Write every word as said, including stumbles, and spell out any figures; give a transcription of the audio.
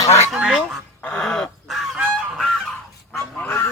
উঠে যাচ্ছে।